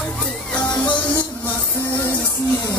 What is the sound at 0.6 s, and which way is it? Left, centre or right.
Music, left.